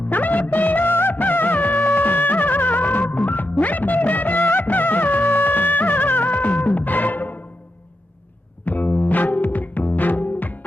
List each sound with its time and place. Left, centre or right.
0.1 s music of bollywood: left
8.6 s music: left